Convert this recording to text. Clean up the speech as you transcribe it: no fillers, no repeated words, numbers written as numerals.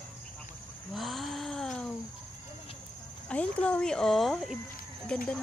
Wow! Ayan, Chloe, oh. Ganda.